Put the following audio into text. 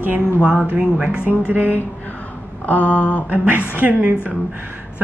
Skin while doing waxing today, and my skin needs some